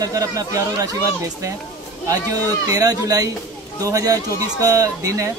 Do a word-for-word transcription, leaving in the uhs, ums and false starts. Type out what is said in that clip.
कर अपना प्यार और आशीर्वाद भेजते हैं। आज तेरह जुलाई दो हज़ार चौबीस का दिन है।